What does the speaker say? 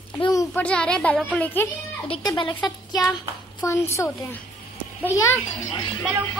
अभी हम ऊपर जा रहे हैं बेला को लेके, तो देखते हैं बेला के साथ क्या फन्स होते हैं। भैया बेला ऊपर।